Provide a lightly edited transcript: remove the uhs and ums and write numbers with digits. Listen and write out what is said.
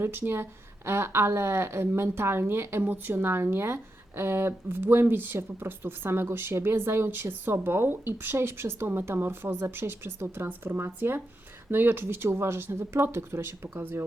Ale mentalnie, emocjonalnie, wgłębić się po prostu w samego siebie, zająć się sobą i przejść przez tą metamorfozę, przejść przez tą transformację. No i oczywiście uważać na te ploty, które się pokazują.